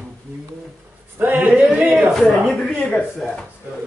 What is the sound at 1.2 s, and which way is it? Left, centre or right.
Speech, right.